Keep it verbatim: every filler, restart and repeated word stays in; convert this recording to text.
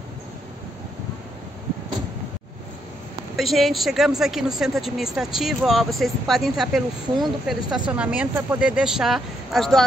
Oi, gente, chegamos aqui no centro administrativo, ó, vocês podem entrar pelo fundo, pelo estacionamento, para poder deixar as doações.